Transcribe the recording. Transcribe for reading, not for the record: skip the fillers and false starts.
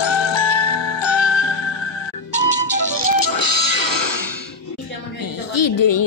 You